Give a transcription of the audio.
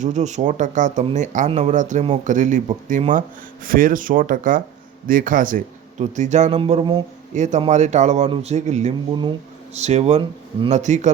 જોજો, 100% તમને આ નવરાત્રિમાં કરેલી ભક્તિમાં ફેર 100% દેખાશે. તો ત્રીજા નંબરમાં એ તમારે ટાળવાનું છે કે લીંબુનું સેવન નથી.